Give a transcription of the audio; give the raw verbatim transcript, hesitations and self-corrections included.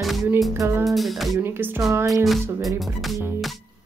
Unique color with a unique style, so very pretty.